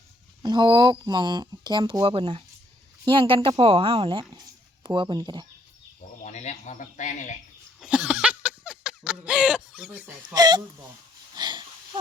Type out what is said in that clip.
มันโฮกหม่องแคมผัวเพิ่นน่ะ เฮี้ยงกันกับพ่อเฮาหั้นแหละ ผัวเพิ่นก็ได้ บอกกับหมอนี่แหละ หมอตั้งแต่นี่แหละ ไปแตกฟอกรูดบ่